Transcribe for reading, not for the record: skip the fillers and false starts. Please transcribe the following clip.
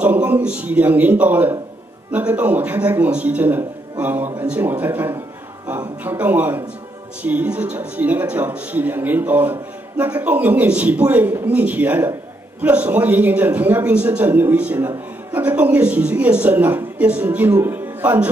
总共洗2年多了，那个洞我太太跟我洗真的，啊，我感谢我太太啊，她跟我洗一只脚，洗那个脚洗2年多了，那个洞永远洗不会密起来的，不知道什么原因，这糖尿病是真的很危险的，那个洞越洗是越深啊，越深进入半寸。